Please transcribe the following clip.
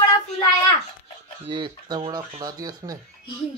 बड़ा फुलाया। ये इतना बड़ा फुला दिया इसने।